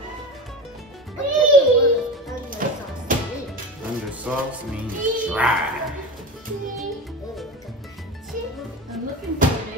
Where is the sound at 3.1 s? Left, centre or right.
Right.